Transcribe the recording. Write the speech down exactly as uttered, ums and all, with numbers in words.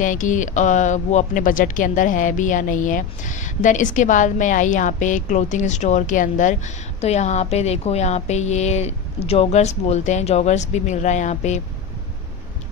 हैं कि वो अपने बजट के अंदर है भी या नहीं है। Then इसके बाद मैं आई यहाँ पे क्लोथिंग स्टोर के अंदर। तो यहाँ पे देखो, यहाँ पे ये जॉगर्स बोलते हैं, जॉगर्स भी मिल रहा है यहाँ पे।